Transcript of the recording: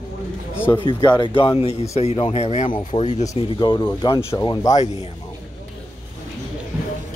So if you've got a gun that you say you don't have ammo for, you just need to go to a gun show and buy the ammo.